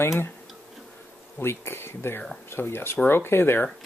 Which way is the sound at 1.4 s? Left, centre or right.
Left.